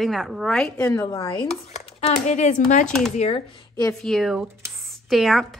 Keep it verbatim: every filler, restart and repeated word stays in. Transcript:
Putting that right in the lines. Um, it is much easier if you stamp.